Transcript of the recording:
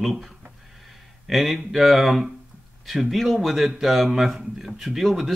Loop. And to deal with it, to deal with this.